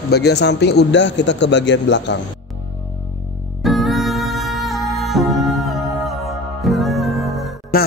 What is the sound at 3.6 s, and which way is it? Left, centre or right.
Music, centre.